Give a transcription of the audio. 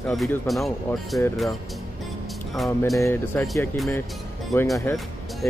Videos बनाऊँ। और फिर मैंने डिसाइड किया कि मैं गोइंग अहेड।